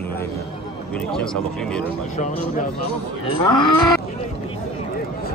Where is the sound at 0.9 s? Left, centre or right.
Centre.